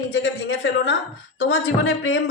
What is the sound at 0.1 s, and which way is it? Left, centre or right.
A woman's voice, left.